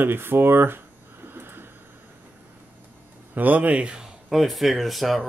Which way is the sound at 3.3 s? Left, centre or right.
Right.